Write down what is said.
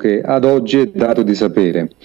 Che ad oggi è dato di sapere.